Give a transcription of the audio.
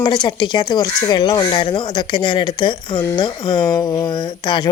നമ്മുടെ ചട്ടിക്കകത്ത് കുറച്ച് വെള്ളം ഉണ്ടായിരുന്നു, അതൊക്കെ ഞാനെടുത്ത് ഒന്ന് താഴെ.